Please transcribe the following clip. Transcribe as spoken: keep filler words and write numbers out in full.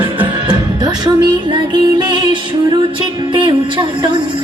দশমী লাগিলে শুরু চিত্তে উচাটন।